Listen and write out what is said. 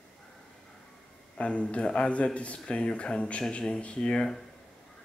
And the other display you can change in here.